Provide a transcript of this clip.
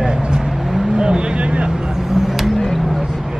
Oh, yeah.